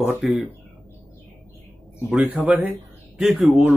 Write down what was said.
बहुत ही बुरी खबर है, क्योंकि वो।